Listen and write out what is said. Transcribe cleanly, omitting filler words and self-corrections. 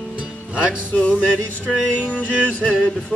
Like so many strangers had before.